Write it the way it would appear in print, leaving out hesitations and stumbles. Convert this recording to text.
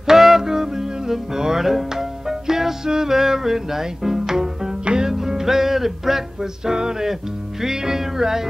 Hug 'em in the morning, kiss 'em every night. Give 'em plenty breakfast, honey, treat it right.